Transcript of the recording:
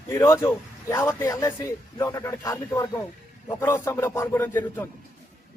ఈరోజు యావత్ ఎల్ఐసిలో ఉన్నటువంటి కార్మిక వర్గం ఒకరోజు సమ్మెలో పాల్గొనడం జరుగుతుంది.